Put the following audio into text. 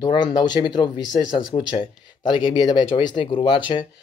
ધોરણ 9 છે મિત્રો, વિષય સંસ્કૃત છે. તારીખ 1/2/2024ની ગુરુવાર છે.